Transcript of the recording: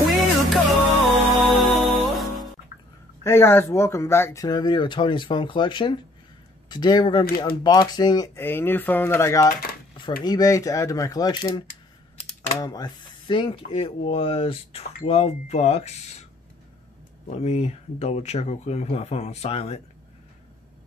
We'll go. Hey guys, welcome back to another video of Tony's Phone Collection. Today we're going to be unboxing a new phone that I got from eBay to add to my collection. I think it was 12 bucks. Let me double check real quick. Let me put my phone on silent.